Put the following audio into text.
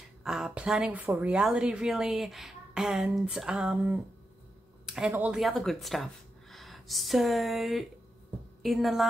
planning for reality really, and all the other good stuff. So in the